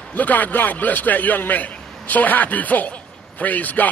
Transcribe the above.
Look how God blessed that young man. So happy for him. Praise God.